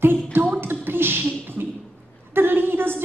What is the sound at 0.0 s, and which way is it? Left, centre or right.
Speech, right.